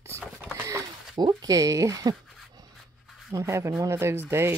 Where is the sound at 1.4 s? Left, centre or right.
Right.